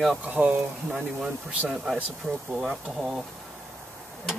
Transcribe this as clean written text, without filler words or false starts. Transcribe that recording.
Alcohol, 91% isopropyl alcohol.